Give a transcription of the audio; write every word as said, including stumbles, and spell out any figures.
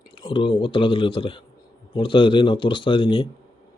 ಅವರು ಒತ್ತಡದಲ್ಲಿರ್ತಾರೆ. ನೋಡ್ತಾ ಇರಿ, ನಾವು ತೋರಿಸ್ತಾ ಇದ್ದೀನಿ.